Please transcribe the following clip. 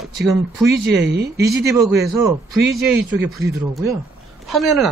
지금 VGA, EZDebug에서 VGA 쪽에 불이 들어오고요. 화면은